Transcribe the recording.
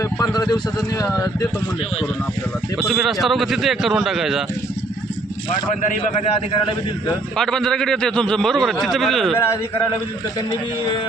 15 दिवसाचं देतो म्हणले करून आपल्याला ते. मग तुम्ही रस्ता रोको तिथे एक करून टाकायचा. पाटबंधारे विभागाच्या अधिकाऱ्याला बी दिलं. पाटबंधाऱ्याकडे येते तुमचं, बरोबर आहे, तिथं बी दिलं. अधिकाऱ्याला बी दिलं, त्यांनी बी.